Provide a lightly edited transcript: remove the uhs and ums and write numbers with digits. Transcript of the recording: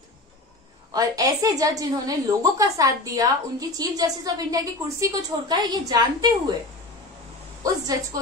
और ऐसे जज जिन्होंने लोगों का साथ दिया, उनकी chief justice of India की कुर्सी को छोड़कर ये जानते हुए उस जज को।